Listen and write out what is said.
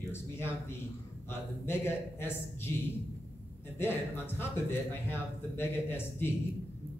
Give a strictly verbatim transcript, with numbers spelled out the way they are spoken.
Here. So we have the, uh, the Mega S G, and then on top of it, I have the Mega S D.